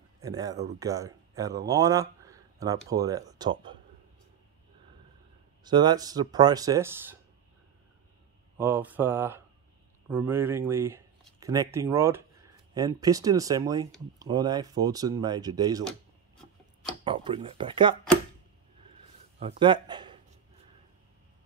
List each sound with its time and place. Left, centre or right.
0.2 s speech: centre
5.6 s speech: centre
8.5 s speech: centre
17.0 s speech: centre
19.4 s a man's voice: centre